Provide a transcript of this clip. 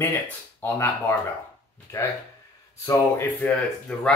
Minutes on that barbell, okay? So if the